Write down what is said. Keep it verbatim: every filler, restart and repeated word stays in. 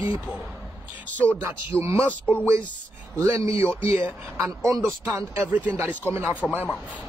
People, so that you must always lend me your ear and understand everything that is coming out from my mouth.